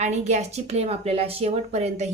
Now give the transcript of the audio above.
आणि गॅसची फ्लेम आपल्याला शेवटपर्यंत.